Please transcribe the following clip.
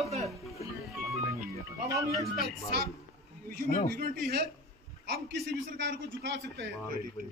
अब हम ये यूनिटी है, हम किसी भी सरकार को झुका सकते हैं।